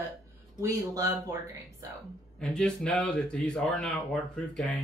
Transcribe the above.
We love board games, so. And just know that these are not waterproof games.